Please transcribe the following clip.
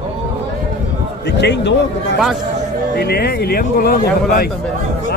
De quem? Do? Bastos. Ele é angolano, é angolano também.